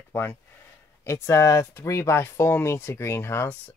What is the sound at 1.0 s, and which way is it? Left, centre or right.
Speech, left.